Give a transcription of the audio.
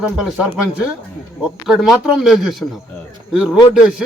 సర్పంచ్ ఒక్కటి మాత్రం మేలు చేస్తున్నాం. ఈ రోడ్డు వేసి.